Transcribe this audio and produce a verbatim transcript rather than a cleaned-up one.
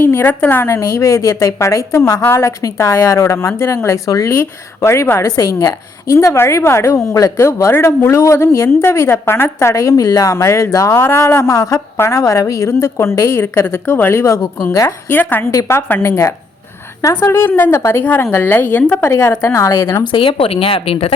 நிறத்திலான நெய்வேத்தியத்தை படைத்து மகாலட்சுமி தாயாரோட மந்திரங்களை சொல்லி வழிபாடு செய்யுங்க. இந்த வழிபாடு உங்களுக்கு வருடம் முழுவதும் எந்தவித பணத்தடையும் இல்லாமல் தாராளமாக பண வரவு இருந்து கொண்டே இருக்கிறதுக்கு வழிவகுக்குங்க. இதை கண்டிப்பாக பண்ணுங்க. நான் சொல்லியிருந்த இந்த பரிகாரங்களில் எந்த பரிகாரத்தை நாளைய தினம் செய்ய போறீங்க அப்படின்றத.